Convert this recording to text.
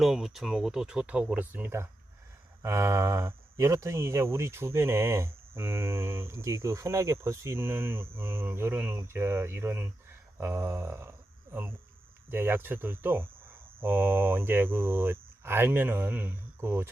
무쳐 먹어도 좋다고 그렇습니다. 이렇더니 이제 우리 주변에 이게 그 흔하게 볼 수 있는 이런 이제 약초들도 이제 그 알면은 그.